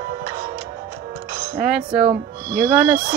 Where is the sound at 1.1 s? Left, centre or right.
Centre.